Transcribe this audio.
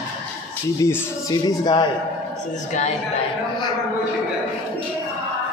See this guy. See this guy.